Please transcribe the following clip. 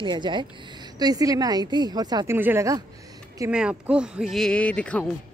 लिया जाए, तो इसीलिए मैं आई थी। और साथ ही मुझे लगा कि मैं आपको ये दिखाऊं।